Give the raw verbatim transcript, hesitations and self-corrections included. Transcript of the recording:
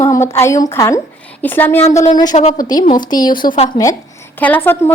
মোহাম্মদ আইয়ুব খান, ইসলামী আন্দোলনের সভাপতি মুফতি ইউসুফ আহমেদ, খেলাফত।